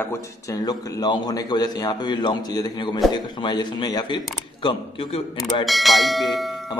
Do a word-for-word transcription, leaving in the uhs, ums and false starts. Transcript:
कुछ change look long होने की वजह से यहाँ पे भी लॉन्ग चीज़ें देखने को मिलती है कस्टमाइजेशन में, या फिर कम, क्योंकि एंड्रॉयड पाई पे।